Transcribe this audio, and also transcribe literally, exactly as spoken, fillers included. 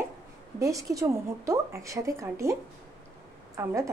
বেশ কিছু মুহূর্ত একসাথে কাটিয়ে আমরা।